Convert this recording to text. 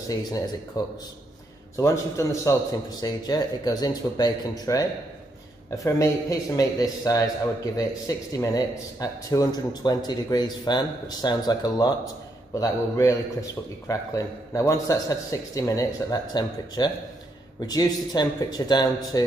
Season it as it cooks. So once you've done the salting procedure, it goes into a baking tray. And for a piece of meat this size, I would give it 60 minutes at 220 degrees fan, which sounds like a lot, but that will really crisp up your crackling. Now once that's had 60 minutes at that temperature, reduce the temperature down to